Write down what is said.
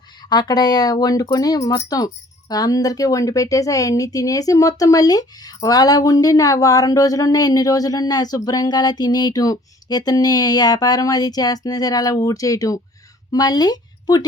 అక్కడ వండుకొని మొత్తం అందరికీ వండి పెట్టేసి అవన్నీ తినేసి మొత్తం మళ్ళీ అలా ఉండి నా వారం రోజులున్నా ఎన్ని రోజులున్నా శుభ్రంగా అలా తినేయటం. ఇతన్ని వ్యాపారం అది చేస్తున్నా సరే అలా ఊడ్చేయటం. మళ్ళీ.